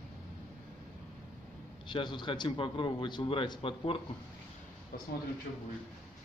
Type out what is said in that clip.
Сейчас вот хотим попробовать убрать подпорку. Посмотрим, что будет.